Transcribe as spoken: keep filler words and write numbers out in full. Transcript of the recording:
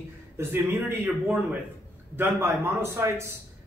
Is the immunity you're born with, done by monocytes.